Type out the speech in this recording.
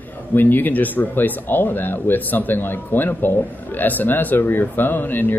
When you can just replace all of that with something like Coinapult, SMS over your phone, and